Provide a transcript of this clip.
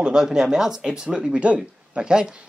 and open our mouths? Absolutely we do. Okay?